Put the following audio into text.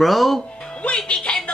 Bro. We became the